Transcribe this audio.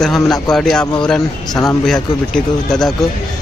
ᱦᱚᱸ ᱢᱮᱱᱟᱜ ᱠᱚᱣᱟ ᱟᱹᱰᱤ ᱟᱵᱚᱨᱮᱱ ᱥᱟᱱᱟᱢ ᱵᱚᱭᱦᱟ ᱠᱚ, ᱵᱤᱴᱤ ᱠᱚ, ᱫᱟᱫᱟ ᱠᱚ᱾